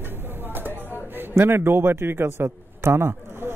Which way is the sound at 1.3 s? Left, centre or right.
Right.